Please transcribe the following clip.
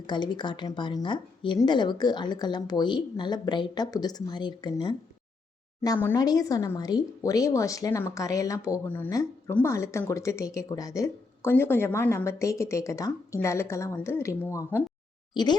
கழுவி காட்டுறேன் பாருங்கள், எந்த அளவுக்கு அழுக்கெல்லாம் போய் நல்லா பிரைட்டாக புதுசு மாதிரி இருக்குன்னு. நான் முன்னாடியே சொன்ன மாதிரி ஒரே வாஷில் நம்ம கரையெல்லாம் போகணுன்னு ரொம்ப அழுத்தம் கொடுத்து தேய்க்கக்கூடாது. கொஞ்சம் கொஞ்சமாக நம்ம தேய்க்க தேய்க்க தான் இந்த அழுக்கெல்லாம் வந்து ரிமூவ் ஆகும். இதே.